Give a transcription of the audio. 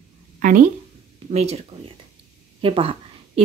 आणि मेजर करूयात. हे पहा.